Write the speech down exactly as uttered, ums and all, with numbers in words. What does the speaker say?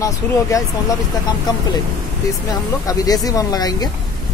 शुरू हो गया, इसका मतलब इसका काम कंप्लीट। तो इसमें हम लोग अभी देसी वन लगाएंगे।